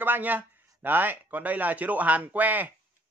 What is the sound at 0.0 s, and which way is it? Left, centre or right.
Speech, right.